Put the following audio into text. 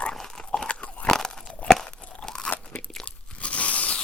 (no speech)